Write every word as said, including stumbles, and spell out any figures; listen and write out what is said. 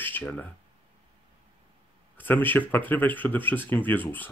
Kościele. Chcemy się wpatrywać przede wszystkim w Jezusa.